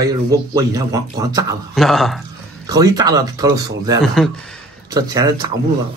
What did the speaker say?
也是我一天光炸了，他一炸了，他就收来了，这现在炸不住了。